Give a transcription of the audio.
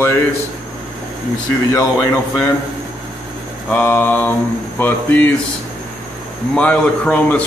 Blaze. You can see the yellow anal fin. But these Mylochromis